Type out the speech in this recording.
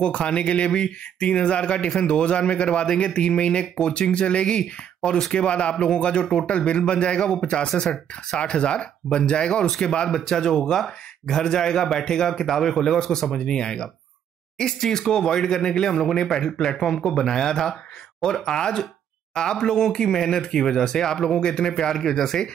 खाने के लिए भी 3,000 का टिफिन 2,000 में करवा देंगे, 3 महीने कोचिंग चलेगी और उसके बाद आप लोगों का जो टोटल बिल बन जाएगा वो 50 से 60 हज़ार बन जाएगा। और उसके बाद बच्चा जो होगा घर जाएगा, बैठेगा, किताबें खोलेगा, उसको समझ नहीं आएगा। इस चीज़ को अवॉइड करने के लिए हम लोगों ने प्लेटफॉर्म को बनाया था और आज आप लोगों की मेहनत की वजह से, आप लोगों के इतने प्यार की वजह से।